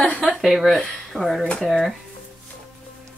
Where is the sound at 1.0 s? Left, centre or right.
Centre.